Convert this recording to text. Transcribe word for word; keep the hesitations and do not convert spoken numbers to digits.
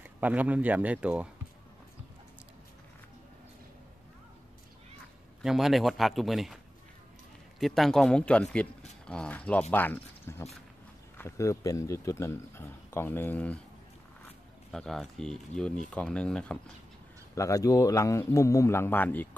บ้านกำนันแยมใหญ่โต ยังบ่ทันได้หดผักอยู่มื้อนี้ ติดตั้งกล้องวงจรปิด รอบบ้านนะครับ ก็คือเป็นจุดๆนั้นกล้องหนึ่ง แล้วก็ที่อยู่นี่กล้องหนึ่งนะครับ แล้วก็อยู่หลังมุมมุมหลังบ้านอีก